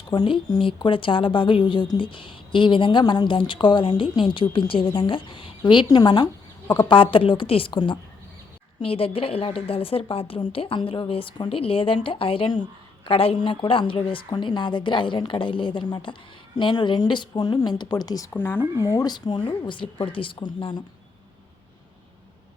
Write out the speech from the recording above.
మీకు కూడా చాలా బాగా యూజ్ అవుతుంది. ఈ విధంగా మనం దంచుకోవాలండి, నేను చూపించే విధంగా. వీటిని మనం ఒక పాత్రలోకి తీసుకుందాం. మీ దగ్గర ఇలాంటి దళసరి పాత్ర ఉంటే అందులో వేసుకోండి, లేదంటే ఐరన్ కడాయి ఉన్నా కూడా అందులో వేసుకోండి. నా దగ్గర ఐరన్ కడాయి లేదనమాట. నేను 2 స్పూన్లు మెంతి పొడి తీసుకున్నాను, 3 స్పూన్లు ఉసిరి పొడి తీసుకుంటున్నాను.